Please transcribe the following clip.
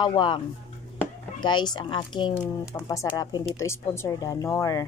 Bawang. Guys, ang aking pampasarap, hindi to sponsor Knorr.